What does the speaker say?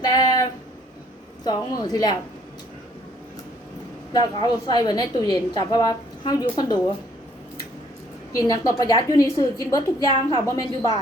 แต่2 มื้อที่แล้ว แล้วก็เอาใส่ไว้ในตู้เย็นจ้ะเพราะว่าเฮาอยู่คอนโด กินหยังต้องประหยัดอยู่นี่ซื้อกินเบิดทุกอย่างค่ะบ่แม่นอยู่บ้าน